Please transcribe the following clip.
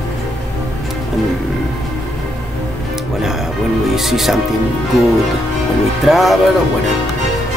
And when we see something good when we travel, or when